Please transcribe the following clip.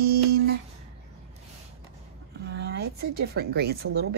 It's a different green. It's a little bit